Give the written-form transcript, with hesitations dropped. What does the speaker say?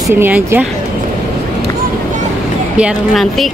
Sini aja biar nanti.